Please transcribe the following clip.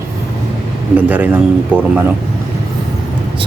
Ang ganda rin ng forma, no?